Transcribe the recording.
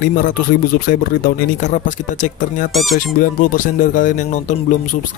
500.000 subscriber di tahun ini, karena pas kita cek ternyata coy 90% dari kalian yang nonton belum subscribe.